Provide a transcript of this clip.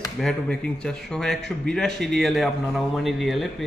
VAT ও making charge সহ 182 রিয়ালে আপনারা ওমানি রিয়ালে।